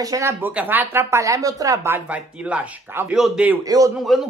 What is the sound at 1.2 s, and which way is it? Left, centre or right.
Speech, right.